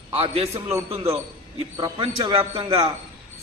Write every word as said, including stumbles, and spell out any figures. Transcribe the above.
ఆ దేశంలో ఉంటుందో, ఈ ప్రపంచవ్యాప్తంగా.